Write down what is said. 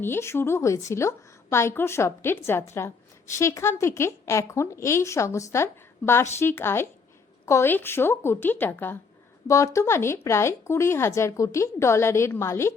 নিয়ে শুরু হয়েছিল মাইক্রোসফটের যাত্রা। সেখান থেকে এখন এই সংস্থার বার্ষিক আয় কয়েকশো কোটি টাকা। বর্তমানে প্রায় 20,000 কোটি ডলারের মালিক।